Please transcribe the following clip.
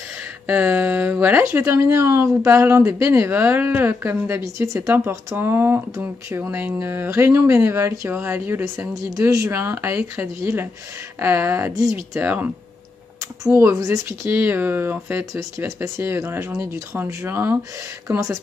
Voilà, je vais terminer en vous parlant des bénévoles. Comme d'habitude, c'est important. Donc, on a une réunion bénévole qui aura lieu le samedi 2 juin à Écrette-Ville à 18h pour vous expliquer en fait ce qui va se passer dans la journée du 30 juin, comment ça se